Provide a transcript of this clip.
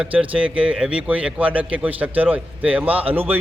Structure છે કે એવી કોઈ એક્વાડક્ટ કે કોઈ સ્ટ્રક્ચર હોય તો એમાં અનુભવી.